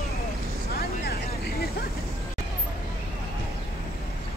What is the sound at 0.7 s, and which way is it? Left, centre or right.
Vehicle, left.